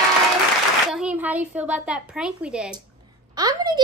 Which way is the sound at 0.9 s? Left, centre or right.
Centre.